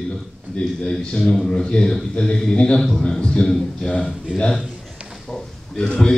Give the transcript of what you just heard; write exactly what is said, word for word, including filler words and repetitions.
De la División de Neumología del Hospital de Clínicas por una cuestión ya de edad. Después.